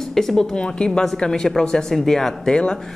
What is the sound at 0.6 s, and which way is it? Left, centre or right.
Speech, left.